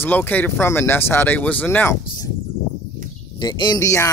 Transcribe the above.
Located from, and that's how they was announced. The Indian.